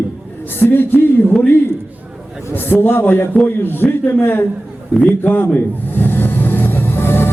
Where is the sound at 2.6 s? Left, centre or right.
Left.